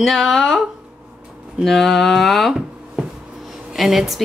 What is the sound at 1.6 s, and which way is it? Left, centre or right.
Speech, centre.